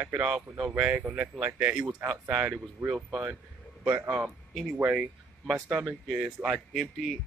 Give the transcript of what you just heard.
Wipe it off with no rag or nothing like that. It was outside. It was real fun. But anyway, my stomach is like empty.